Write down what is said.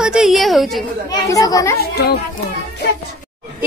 ହଉଛୁ, ଇଏ ହଉଛୁ, କିସ କହନା?